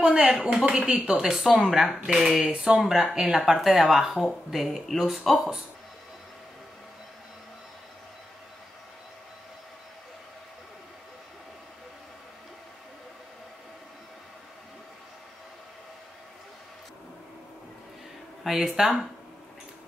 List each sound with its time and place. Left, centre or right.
0.0 s speech: right
0.4 s speech: centre
18.4 s speech: centre